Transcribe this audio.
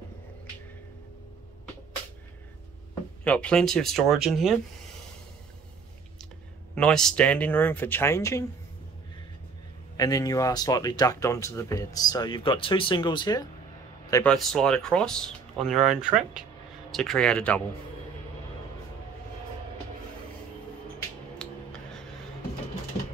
You've got plenty of storage in here. Nice standing room for changing. And then you are slightly ducked onto the bed. So you've got two singles here. They both slide across on their own track to create a double.